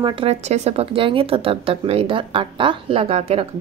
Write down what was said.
मटर अच्छे से पक जाएंगे तो तब तक मैं इधर आटा लगा के रख।